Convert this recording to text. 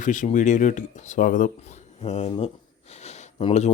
Phishing വീഡിയോയിലോട്ട് സ്വാഗതം. ഇന്ന് നമ്മൾ.